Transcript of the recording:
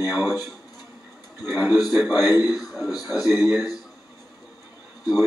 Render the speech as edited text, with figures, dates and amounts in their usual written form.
Tenía 8. Llegando a este país a los casi 10, tuve